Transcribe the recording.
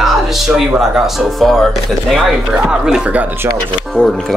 I'll just show you what I got so far. Cause dang, I really forgot that y'all was recording, because